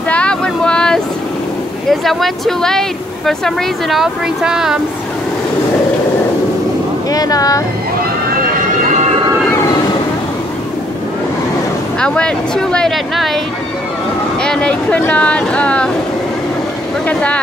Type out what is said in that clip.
That one is I went too late for some reason all three times. And I went too late at night and they could not, look at that.